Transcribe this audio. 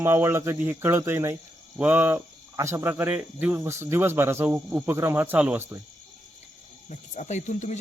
मावळला कधी हे कळतही नाही व अशा प्रकारे दिवसभराचा उपक्रम हा चालू असतोय. नक्कीच. आता इथून तुम्ही.